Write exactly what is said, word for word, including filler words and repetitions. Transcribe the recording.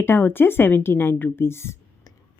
এটা হচ্ছে seventy nine rupees.